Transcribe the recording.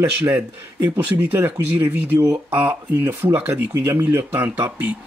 Flash LED e possibilità di acquisire video in Full HD, quindi a 1080p.